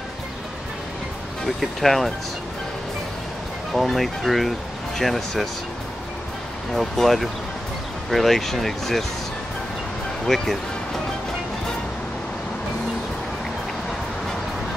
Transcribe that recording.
Wicked talents only through Genesis. No blood relation exists. Wicked.